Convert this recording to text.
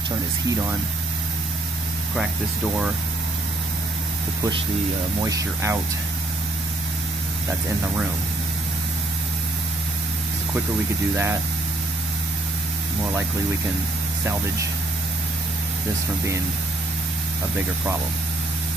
Turn his heat on, crack this door to push the moisture out that's in the room. The quicker we could do that, the more likely we can salvage this from being a bigger problem.